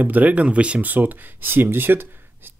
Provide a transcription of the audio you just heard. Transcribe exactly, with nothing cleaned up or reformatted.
Snapdragon восемьсот семьдесят.